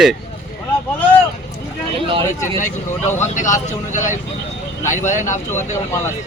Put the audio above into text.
চেন্নাই ওটা ওখান থেকে আসছে, অন্য জায়গায় লাইন বাজারে নামছে, ওখান থেকে মাল আসছে।